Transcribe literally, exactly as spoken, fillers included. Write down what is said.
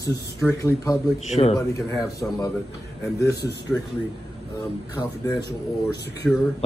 Is strictly public. Sure. Anybody can have some of it. And this is strictly um, confidential or secure.